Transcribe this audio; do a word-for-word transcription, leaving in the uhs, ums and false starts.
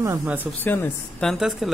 Más opciones, tantas que